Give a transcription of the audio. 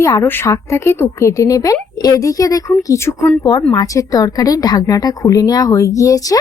আরও শাক থাকে তো কেটে নেবেন। এদিকে দেখুন কিছুক্ষণ পর মাছের তরকারির ঢাকনাটা খুলে নেওয়া হয়ে গিয়েছে।